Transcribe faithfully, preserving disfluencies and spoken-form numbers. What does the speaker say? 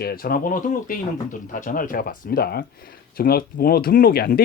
전화번호 등록되어 있는 분들은 다 전화를 제가 받습니다. 전화번호 등록이 안 돼.